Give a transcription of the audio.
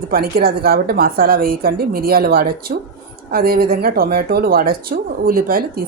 ఇది పనికిరాదు కాబట్టి మసాలా వేయకండి, మిరియాలు వాడచ్చు. అదేవిధంగా టొమాటోలు వాడచ్చు, ఉల్లిపాయలు.